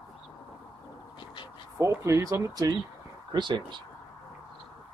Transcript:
Four please on the tee, Chris Ames.